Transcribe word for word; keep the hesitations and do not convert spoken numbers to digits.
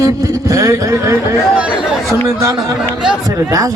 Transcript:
ಏಯ್, ಸುಮ್ಮನೆ. Sir, dance.